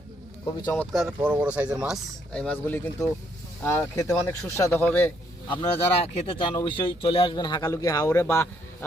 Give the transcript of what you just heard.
খুবই চমৎকার বড় বড় সাইজের মাছ। এই মাছগুলি কিন্তু খেতে অনেক সুস্বাদু হবে। আপনারা যারা খেতে চান অবশ্যই চলে আসবেন হাকালুকি হাওরে বা।